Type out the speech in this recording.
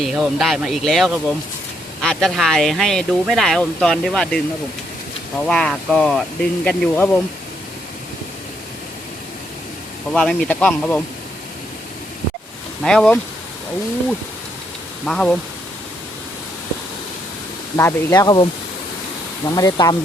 นี่ครับผมได้มาอีกแล้วครับผม อาจจะถ่ายให้ดูไม่ได้ครับผมตอนที่ว่าดึงครับผม เพราะว่าก็ดึงกันอยู่ครับผม เพราะว่าไม่มีตะกล้องครับผม ไหนครับผมโอ้ย มาครับผม ได้ไปอีกแล้วครับผม ยังไม่ได้ตาม